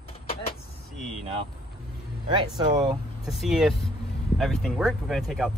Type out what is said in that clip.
Let's see now. Alright, so to see if everything worked, we're going to take out